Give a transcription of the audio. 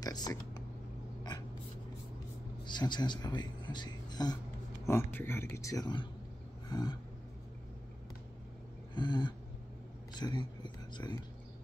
That's it. Sometimes, oh wait, let me see. Well, I figure out how to get to the other one. Settings, settings.